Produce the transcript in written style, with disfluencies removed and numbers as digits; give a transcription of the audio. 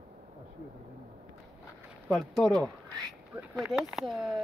Ha sido tremendo. Pa'l toro. ¿Puedes?